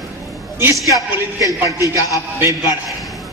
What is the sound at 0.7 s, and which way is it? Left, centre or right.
Speech, centre.